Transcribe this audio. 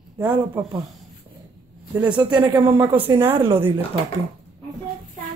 Déjalo, papá. Dile, eso tiene que mamá cocinarlo, dile, papi. Eso está.